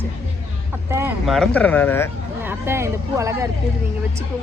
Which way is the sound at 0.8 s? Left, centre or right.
Centre.